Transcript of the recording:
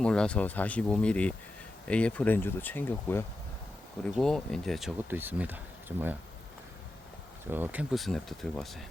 몰라서 45mm AF 렌즈도 챙겼고요. 그리고 이제 저것도 있습니다. 저 뭐야, 저 캠프 스냅도 들고 왔어요.